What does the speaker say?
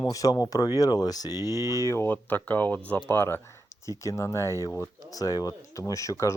Всьому провірилось, і от така от запара, тільки на неї, от цей от, тому що кажу.